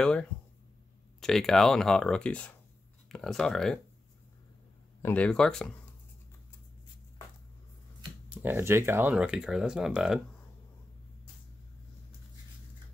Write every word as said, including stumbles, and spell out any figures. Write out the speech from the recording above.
Taylor, Jake Allen, hot rookies. That's all right. And David Clarkson. Yeah, Jake Allen rookie card. That's not bad.